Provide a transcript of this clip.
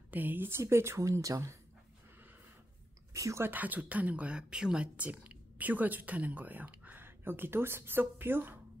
네, 이 집의 좋은 점. View가 다 좋다는 거야. View 맛집. View가 좋다는 거예요. 여기도 숲속 view.